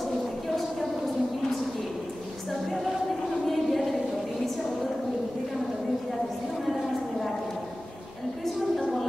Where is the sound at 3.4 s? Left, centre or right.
Centre.